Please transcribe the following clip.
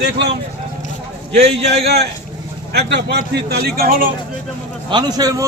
দেখলাম যে এই জায়গায় একটা প্রার্থীর তালিকা হলো, মানুষের।